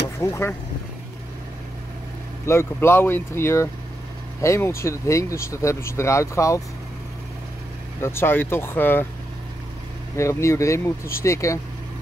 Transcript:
Van vroeger. Leuke blauwe interieur. Hemeltje dat hing, dus dat hebben ze eruit gehaald. Dat zou je toch weer opnieuw erin moeten stikken.